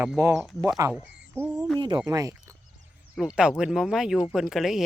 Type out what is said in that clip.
บ่เอา โอ้ มีดอกไม้ ลูกเต้าเพิ่นบ่มาอยู่ เพิ่นก็เลยเฮ็